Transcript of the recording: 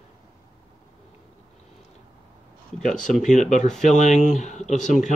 We've got some peanut butter filling of some